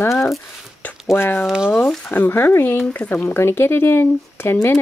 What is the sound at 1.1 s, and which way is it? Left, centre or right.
Speech, left.